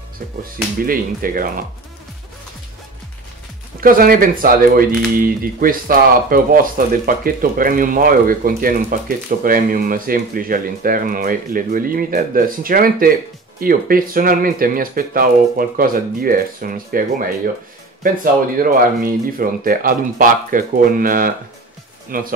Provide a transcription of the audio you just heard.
Se possibile integra, ma cosa ne pensate voi di questa proposta del pacchetto premium oro che contiene un pacchetto premium semplice all'interno e le due limited? Sinceramente io personalmente mi aspettavo qualcosa di diverso, mi spiego meglio. Pensavo di trovarmi di fronte ad un pack con, non so,